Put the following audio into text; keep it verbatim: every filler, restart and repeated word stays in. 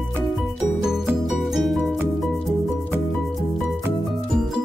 (no speech)